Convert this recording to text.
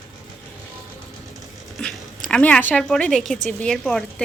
আমি আসার পরে দেখেছি, বিয়ের পর।